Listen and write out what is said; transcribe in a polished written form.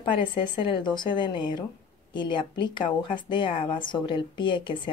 Aparecérsele el 12 de enero y le aplica hojas de haba sobre el pie que se